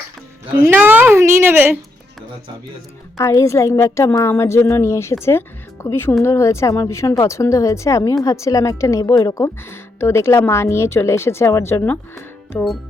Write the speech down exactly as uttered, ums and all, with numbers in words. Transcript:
না, নিয়ে নেবে। আর এই স্লাইং ব্যাগটা মা আমার জন্য নিয়ে এসেছে, খুবই সুন্দর হয়েছে, আমার ভীষণ পছন্দ হয়েছে। আমিও ভাবছিলাম একটা নেবো এরকম, তো দেখলাম মা নিয়ে চলে এসেছে আমার জন্য। তো।